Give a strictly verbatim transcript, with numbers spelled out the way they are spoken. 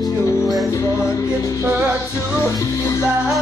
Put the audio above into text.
You and forget her too. If I